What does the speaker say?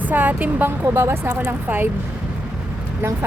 Sa timbang ko, bawas na ako ng 5. Ng